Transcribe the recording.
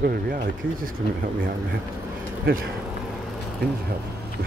Go to reality. Can you just come and help me out, man? I need help.